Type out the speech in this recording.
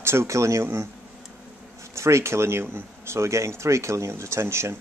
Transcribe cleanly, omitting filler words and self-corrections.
2 kilonewton, 3 kilonewton. So we're getting 3 kilonewtons of tension.